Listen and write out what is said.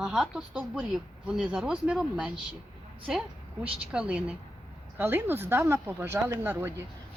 Багато стовбурів, вони за розміром менші. Це кущ калини. Калину здавна поважали в народі.